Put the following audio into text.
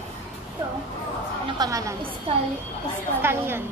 Ito. Anong pangalan? Scallion. Scallion.